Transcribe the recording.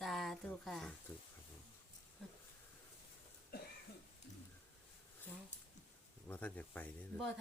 สาธุค่ะ สาธุครับผม ว่าท่านอยากไปเนี่ย บ่